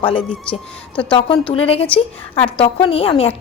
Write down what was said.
কপালে দিচ্ছে। তো তখন তুলে রেখেছি, আর তখনই আমি একটা।